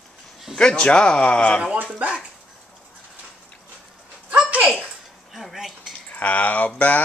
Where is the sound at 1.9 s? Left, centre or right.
Right.